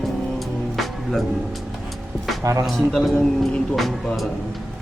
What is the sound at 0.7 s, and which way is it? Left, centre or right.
Music, centre.